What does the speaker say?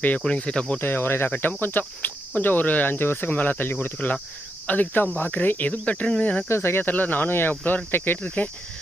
Cooling சீட்டை போட்டு ஒரே இதாக கட்டாமல் கொஞ்சம் கொஞ்சம் ஒரு 5 வருஷத்துக்கு மேலே தள்ளி கொடுத்துக்கலாம். அதுக்கு தான் பார்க்குறேன். எது பெட்டர்னு எனக்கும் சரியாக தெரில. நானும் என் ப்ரோர்கிட்ட கேட்டிருக்கேன்.